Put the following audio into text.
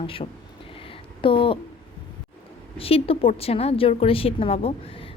মাংস। তো শীত তো পড়ছে না, জোর করে শীত নামাবো।